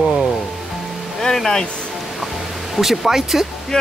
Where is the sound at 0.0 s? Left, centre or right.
Centre.